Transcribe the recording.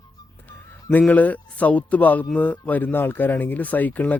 നിങ്ങൾ സൗത്ത് ഭാഗത്ത് നിന്ന് വരുന്ന ആൾക്കാരാണെങ്കിൽ സൈക്കിളിന്.